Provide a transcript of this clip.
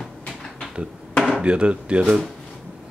The other.